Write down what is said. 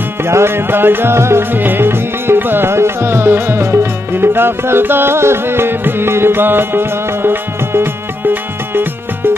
यारें दा यार है मीर बादशाह, दिल दा सरदार है मीर बादशाह।